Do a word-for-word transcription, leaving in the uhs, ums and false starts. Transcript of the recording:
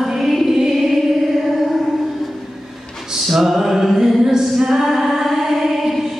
Feel sun in the sky.